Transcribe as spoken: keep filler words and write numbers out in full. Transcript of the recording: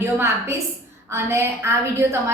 વિડીયોમાં આપીશ અને આ વિડીયો તમારા.